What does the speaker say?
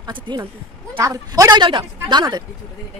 আচ্ছা দিয়ে না। ওইটা ওইটা ওইটা ডান হাতে।